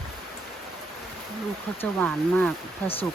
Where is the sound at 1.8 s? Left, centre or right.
Centre.